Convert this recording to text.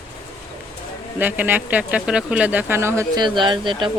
দেখেন একটা একটা করে খুলে দেখানো হচ্ছে, যার যেটা।